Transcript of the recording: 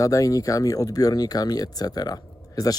Nadajnikami, odbiornikami, etc.